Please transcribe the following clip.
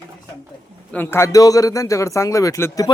आणि खाद्य वगैरे त्यांच्याकडे चांगलं भेटलं ते पण.